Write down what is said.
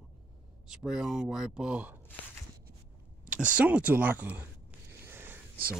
Spray on, wipe off. It's similar to like a, so.